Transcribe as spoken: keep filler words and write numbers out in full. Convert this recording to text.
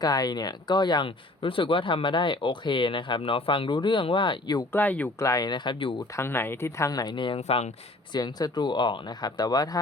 กลๆเนี่ยก็ยังรู้สึกว่าทำมาได้โอเคนะครับเนาะฟังรู้เรื่องว่าอยู่ใกล้อยู่ไกลนะครับ อยู่ทางไหนทิศทางไหนเนี่ยยังฟังเสียงศัตรูออกนะครับ แต่ว่าถ้า